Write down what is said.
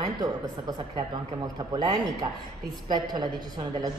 Questa cosa ha creato anche molta polemica rispetto alla decisione della